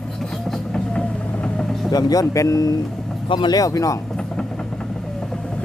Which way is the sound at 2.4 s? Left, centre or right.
Left.